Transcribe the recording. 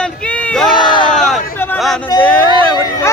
জয় আনন্দে।